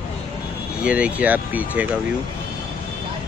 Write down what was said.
ये देखिए आप पीछे का व्यू।